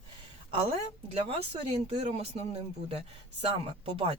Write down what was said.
Але для вас орієнтиром основним буде саме побачити.